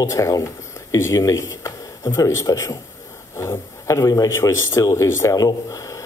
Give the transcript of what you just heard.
Town is unique and very special. How do we make sure it's still his town? Or